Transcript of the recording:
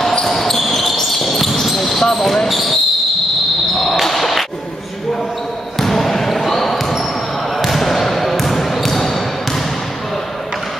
Pas, bordel.